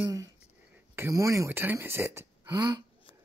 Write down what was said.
Good morning. What time is it? Huh?